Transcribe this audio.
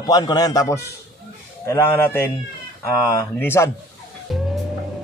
Upuan ko na yan, tapos kailangan natin linisan.